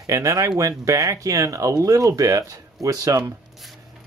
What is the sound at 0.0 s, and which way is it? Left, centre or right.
Speech, right.